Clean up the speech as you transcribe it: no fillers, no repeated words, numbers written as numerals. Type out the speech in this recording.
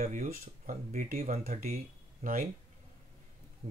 Have used BT139.